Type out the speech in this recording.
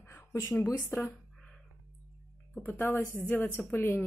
Очень быстро попыталась сделать опыление.